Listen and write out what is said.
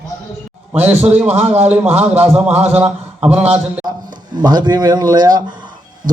Maheshwari Mahakali Mahagrasa Mahashana అపర్ణాచండి Mahati వీరలయ.